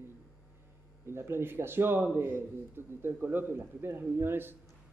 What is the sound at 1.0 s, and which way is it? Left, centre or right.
A man's voice, right.